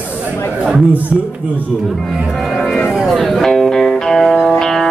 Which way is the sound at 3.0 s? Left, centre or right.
Centre.